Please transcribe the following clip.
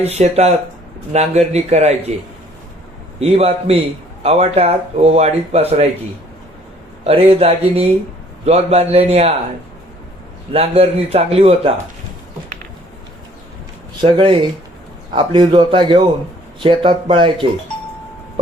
शेतात नांगरणी करायचे. ही बातमी आवाटात व वाडीत पसरायची. अरे, दाजीनी जोत बांधल्यानी हा, नांगरणी चांगली होता. सगळे आपली जोता घेऊन शेतात पळायचे.